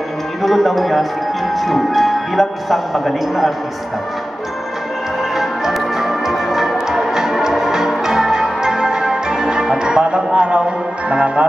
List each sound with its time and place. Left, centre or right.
0.4 s speech: centre
5.3 s music: centre